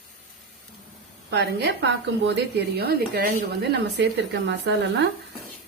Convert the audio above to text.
பாருங்க, பார்க்கும் போதே தெரியும் இந்த கிழங்கு வந்து நம்ம சேர்த்திருக்க மசாலாலாம்.